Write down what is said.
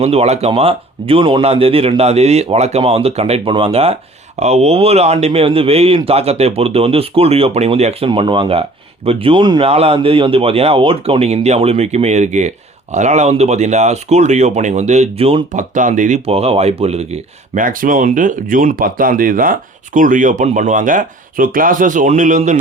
வந்து வழக்கமாக ஜூன் 1ஆம் தேதி, 2ஆம் தேதி வழக்கமாக வந்து கண்டக்ட் பண்ணுவாங்க. ஒவ்வொரு ஆண்டுமே வந்து வெயிலின் தாக்கத்தை பொறுத்து வந்து ஸ்கூல் ரீஓப்பனிங் வந்து எக்ஸ்டெண்ட் பண்ணுவாங்க. இப்போ ஜூன் 4ஆம் தேதி வந்து பார்த்தீங்கன்னா ஓட் கவுண்டிங் இந்தியா முழுமைக்குமே இருக்குது. அதனால் வந்து பார்த்தீங்கன்னா ஸ்கூல் ரீஓப்பனிங் வந்து ஜூன் 10ஆம் தேதி போக வாய்ப்புகள் இருக்குது. மேக்ஸிமம் வந்து ஜூன் 10ஆம் தேதி தான் ஸ்கூல் ரீஓப்பன் பண்ணுவாங்க. So classes 1லேருந்து